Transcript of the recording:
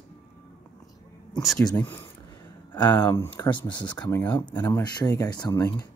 Excuse me. Christmas is coming up, and I'm going to show you guys something.